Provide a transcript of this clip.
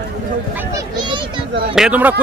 এ তোমরা।